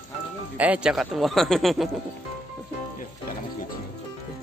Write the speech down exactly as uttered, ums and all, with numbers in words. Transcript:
Eh, cakap tua. Ya, jangan siji.